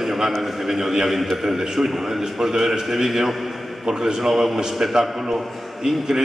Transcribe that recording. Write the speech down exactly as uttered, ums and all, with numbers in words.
Teño ganas de que veña o día vinte e tres de xuño, eh, despois de ver este vídeo, porque desde logo é un espectáculo increíble.